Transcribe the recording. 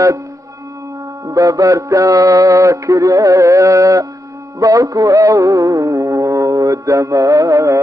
بە بەرتا کرێ بەڵکو ئەو دەمە.